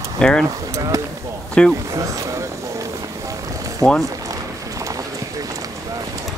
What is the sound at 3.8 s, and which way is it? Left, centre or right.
Speech, right.